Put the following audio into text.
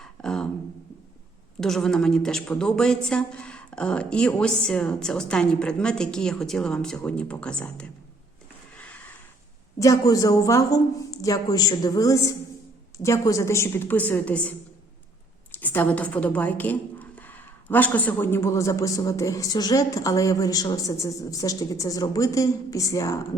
Дуже вона мені теж подобається. І ось це останній предмет, який я хотіла вам сьогодні показати. Дякую за увагу, дякую, що дивились. Дякую за те, що підписуєтесь, ставите вподобайки. Важко сьогодні було записувати сюжет, але я вирішила все ж таки це зробити після.